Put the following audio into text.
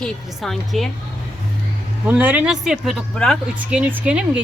Keyifli sanki. Bunları nasıl yapıyorduk Burak? Üçgen üçgene mi?